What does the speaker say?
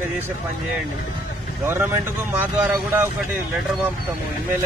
చేసే పని చేయండి. గవర్నమెంట్కు మా ద్వారా కూడా ఒకటి లెటర్ పంపుతాము, ఎమ్మెల్యే.